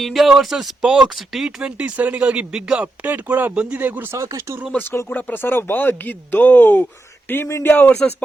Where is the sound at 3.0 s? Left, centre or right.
Right.